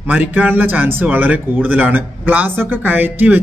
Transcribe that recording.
മരിക്കാനുള്ള ചാൻസ് വളരെ കൂടുതലാണ്. ഗ്ലാസ് ഒക്കെ കയറ്റി.